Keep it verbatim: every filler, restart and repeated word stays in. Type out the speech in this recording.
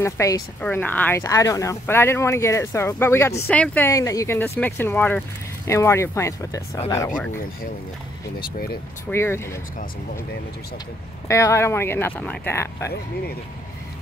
In the face or in the eyes. I don't know, but I didn't want to get it. So, but we got the same thing that you can just mix in water and water your plants with it. So that'll work. People were inhaling it when they sprayed it. It's weird. And it was causing lung damage or something. Well, I don't want to get nothing like that. But no, me neither.